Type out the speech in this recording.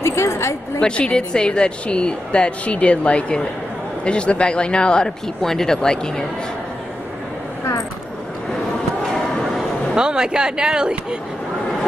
Because I like. But she did say that she did like it. It's just the fact like not a lot of people ended up liking it. Huh. Oh my god, Natalie!